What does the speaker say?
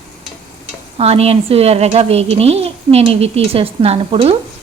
Onions ఎర్రగా వేగిని నేను ఇవి తీసేస్తున్నాను ఇప్పుడు.